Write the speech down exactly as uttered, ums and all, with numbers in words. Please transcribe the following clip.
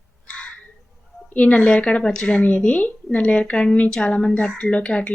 ఈ నల్లేరుకాడ పచ్చడి అనేది నల్లేరుకాడని చాలామంది అట్లలోకి అట్లు.